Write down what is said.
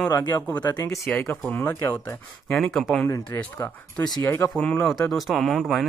और आगे आपको बताते हैं कि सीआई का फॉर्मूला क्या होता है, यानी कंपाउंड इंटरेस्ट का। तो सीआई का फॉर्मूला होता है दोस्तों अमाउंट माइनस।